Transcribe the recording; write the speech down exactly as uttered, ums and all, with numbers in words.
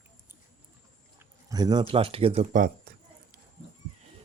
সেই জন্য প্লাস্টিকের জগ বাদ।